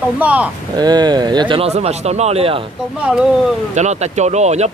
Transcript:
Yog cov no xwb mas tsis tau noj li os. Cov no tas caum dua nyob.